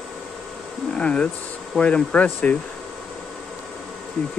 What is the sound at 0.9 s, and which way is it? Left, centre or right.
Speech, left.